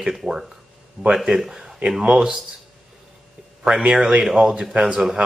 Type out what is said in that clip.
It work. But primarily it all depends on how